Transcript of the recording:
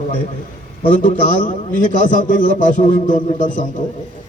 आहे. परंतु काल मी हे का सांगतो, जरा पार्श्वभूमी 2 मिनिटात सांगतो.